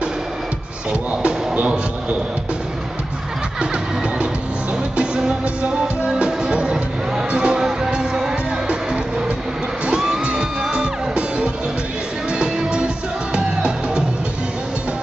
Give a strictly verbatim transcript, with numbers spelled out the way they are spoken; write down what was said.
So what? Yo, shut up. Summer kissing on the sofa. The words that I told you.